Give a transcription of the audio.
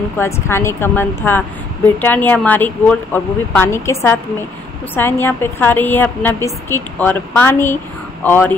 को आज खाने का मन था ब्रिटानिया मारी गोल्ड, और वो भी पानी के साथ में। तो साइन यहाँ पे खा रही है अपना बिस्किट और पानी। और।